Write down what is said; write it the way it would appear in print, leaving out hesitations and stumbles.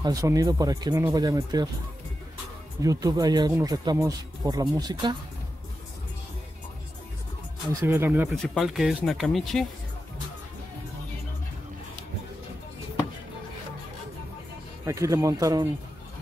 Al sonido para que no nos vaya a meter YouTube. Hay algunos reclamos por la música. Ahí se ve la unidad principal, que es Nakamichi. Aquí le montaron